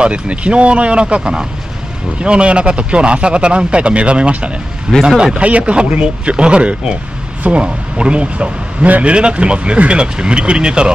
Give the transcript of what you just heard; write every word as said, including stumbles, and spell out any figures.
はですね、昨日の夜中かな、昨日の夜中と今日の朝方何回か目覚めましたね。目覚めた。なんか配役発俺も。わかる？うん。そうなの。俺も起きた。ね。寝れなくて、まず寝つけなくて、無理くり寝たら。